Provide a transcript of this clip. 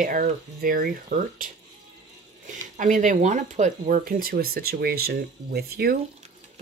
They are very hurt. I mean, they want to put work into a situation with you.